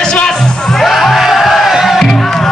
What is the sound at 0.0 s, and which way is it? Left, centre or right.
Music, centre.